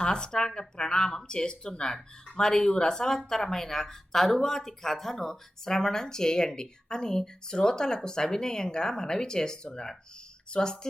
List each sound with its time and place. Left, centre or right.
0.0 s speech: left